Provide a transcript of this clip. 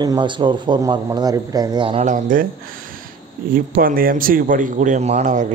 மார்க்ஸில் ஒரு 4 மார்க் மட்டும் தான் ரிப்பீட் ஆயிருந்தது. அதனால் வந்து இப்போ அந்த எம்சிக்கு படிக்கக்கூடிய மாணவர்கள்.